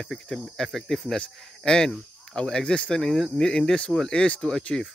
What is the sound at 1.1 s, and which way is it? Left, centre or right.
Speech, centre.